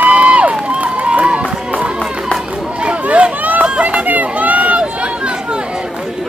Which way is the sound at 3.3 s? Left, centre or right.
Right.